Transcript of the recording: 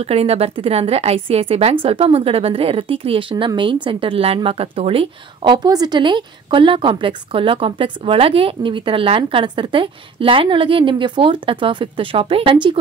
ಕಡೆಯಿಂದ ಬರ್ತಿದ್ದೀರಾ ಅಂದ್ರೆ ICICI bank ಸ್ವಲ್ಪ ಮುಂದ್ಗಡೆ ಬಂದ್ರೆ ರತಿ ಕ್ರಿಯೇಷನ್ ನ main centre land mark ಆಗಿ ತಗೊಳ್ಳಿ. ಆಪೋಸಿಟ್ ಅಲ್ಲಿ ಕೊಲ್ಲಾ ಕಾಂಪ್ಲೆಕ್ಸ್, ಕೊಲ್ಲಾ ಕಾಂಪ್ಲೆಕ್ಸ್ ಒಳಗೆ ನೀವು ಈ ತರ ಲ್ಯಾಂಡ್ ಕಾಣಿಸ್ತಿರುತ್ತೆ. ಲ್ಯಾಂಡ್ ಒಳಗೆ ನಿಮ್ಗೆ ಫೋರ್ತ್ ಅಥವಾ ಫಿಫ್ತ್ ಶಾಪೇ ಕಂಚಿ.